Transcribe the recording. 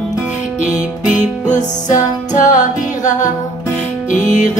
Ipi pusa tahira.